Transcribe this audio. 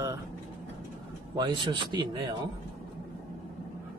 와 있을 수도 있네요.